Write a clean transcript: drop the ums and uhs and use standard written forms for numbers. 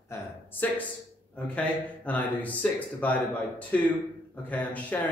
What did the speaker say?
6, okay, and I do 6 divided by 2, okay, I'm sharing.